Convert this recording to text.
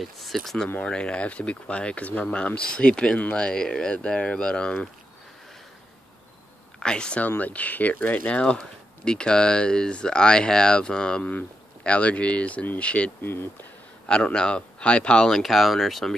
It's 6 in the morning. I have to be quiet because my mom's sleeping like right there. But I sound like shit right now because I have allergies and shit and I don't know, high pollen count or some